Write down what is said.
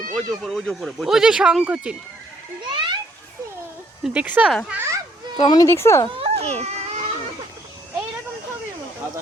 ওই যে উপরে, ওই যে উপরে। ওই যে শঙ্খচিল দেখছো? তো দেখছো? এইরকম ছবির মতো।